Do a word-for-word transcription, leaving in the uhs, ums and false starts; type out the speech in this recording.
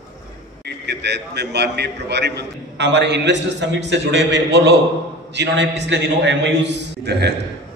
के तहत में माननीय प्रभारी मंत्री हमारे इन्वेस्टर समिट से जुड़े हुए वो लोग जिन्होंने पिछले दिनों एमओयूज तहत।